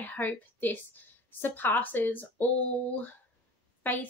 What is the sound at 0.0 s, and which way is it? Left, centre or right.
A woman's voice, left.